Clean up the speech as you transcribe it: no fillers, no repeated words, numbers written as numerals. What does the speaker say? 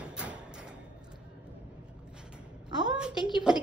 Oh, thank you for the